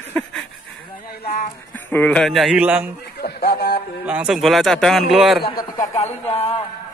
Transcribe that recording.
Bolanya hilang. Bolanya hilang. Langsung bola cadangan keluar. Yang ketiga kalinya.